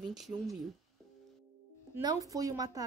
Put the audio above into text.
21 mil. Não foi uma